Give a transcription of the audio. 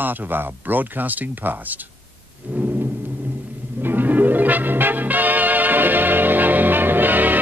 Part of our broadcasting past.